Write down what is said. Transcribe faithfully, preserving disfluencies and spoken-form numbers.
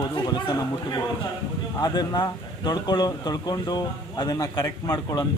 ಹೊಲಸನ್ನು ಮುಟ್ಬೋದು. ಅದನ್ನು ತೊಳ್ಕೊಳ್ಳೋ ತೊಳ್ಕೊಂಡು ಅದನ್ನು ಕರೆಕ್ಟ್ ಮಾಡ್ಕೊಳ್ಳೋಂಥ.